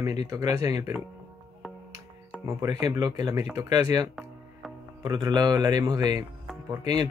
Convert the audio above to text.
Meritocracia en el Perú. Como por ejemplo, que la meritocracia. Por otro lado, hablaremos de por qué en el